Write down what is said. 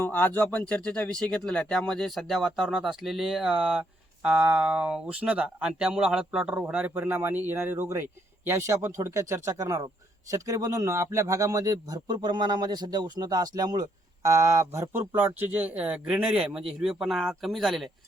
आज जो आपण चर्चेचा विषय घेतलेला आहे, त्यामध्ये सध्या वातावरणात असलेले उष्णता आणि त्यामुळे हळद प्लॉटवर होणारे परिणाम आणि येणारे रोगराई याविषयी आपण थोडक्यात चर्चा करणार आहोत. शेतकरी बंधूंनो, आपल्या भागामध्ये भरपूर प्रमाणामध्ये सध्या उष्णता असल्यामुळं भरपूर प्लॉटचे जे ग्रेनरी आहे, म्हणजे हिरवेपणा हा कमी झालेला आहे.